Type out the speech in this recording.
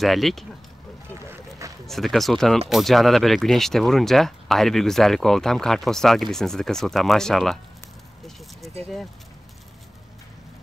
Güzellik. Sıdıka Sultan'ın ocağına da böyle güneş de vurunca ayrı bir güzellik oldu. Tam kartpostal gibisin Sıdıka Sultan maşallah. Teşekkür ederim.